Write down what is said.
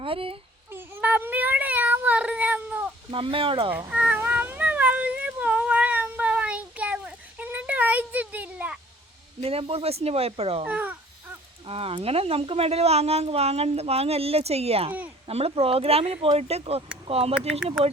ആര്? മമ്മിയോട് ഞാൻ പറഞ്ഞു. മമ്മയോടോ? ആ, മമ്മ പറഞ്ഞ് പോവാനാകുമ്പോ വാങ്ങിക്കാന്ന്, എന്നിട്ട് വാങ്ങിച്ചിട്ടില്ല. നിലമ്പൂർ ഫെസ്റ്റിന് പോയപ്പോഴോ? ആ, അങ്ങനെ നമുക്ക് മെഡൽ വാങ്ങല്ല ചെയ്യാ. നമ്മൾ പ്രോഗ്രാമിന് പോയിട്ട് കോമ്പറ്റീഷന് പോയിട്ട്.